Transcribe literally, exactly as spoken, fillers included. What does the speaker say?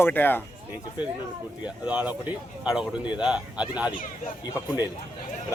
ఒకటే. నేను చెప్పేది వినండి పూర్తిగా. అది ఆడొకటి, ఆడొకటి ఉంది కదా, అది నాది. ఈ పక్క ఉండేది.